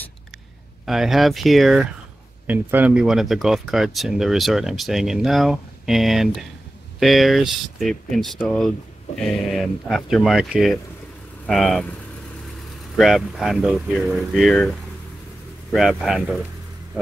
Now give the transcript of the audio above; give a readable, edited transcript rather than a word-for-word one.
I have here in front of me one of the golf carts in the resort I'm staying in now, and they've installed an aftermarket grab handle here, or rear grab handle.